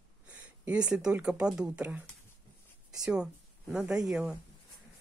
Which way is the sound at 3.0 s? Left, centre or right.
Centre.